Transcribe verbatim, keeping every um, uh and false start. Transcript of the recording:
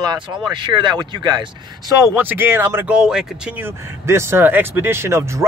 Lot, so I want to share that with you guys. So once again, I'm gonna go and continue this uh, expedition of